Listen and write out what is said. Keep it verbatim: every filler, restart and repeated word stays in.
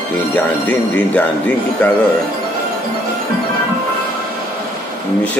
Din dan din din dan din kita. Michel.